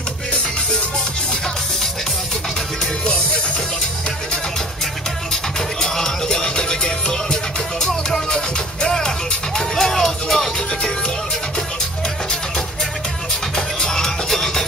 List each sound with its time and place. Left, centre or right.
5.8 s music: centre
9.6 s music: centre
13.6 s music: centre